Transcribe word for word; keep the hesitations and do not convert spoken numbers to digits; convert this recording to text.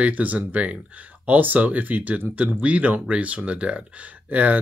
Faith is in vain. Also, if he didn't, then we don't raise from the dead. And